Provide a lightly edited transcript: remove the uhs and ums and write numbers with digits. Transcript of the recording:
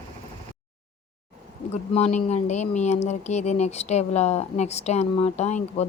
Good morning అండి మీ అందరికీ. ఇది నెక్స్ట్ డే అనమాట. ఇంక.